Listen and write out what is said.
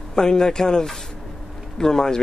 I mean, that kind of reminds me.